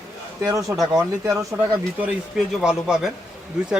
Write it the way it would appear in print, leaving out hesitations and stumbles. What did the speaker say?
1300 টাকা, অনলি 1300 টাকা। ভিতরে স্পেসও ভালো পাবেন, দুই সাইড।